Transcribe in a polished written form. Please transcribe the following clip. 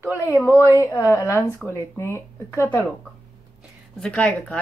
Tole je moj lanskoletni katalog. Zakaj ga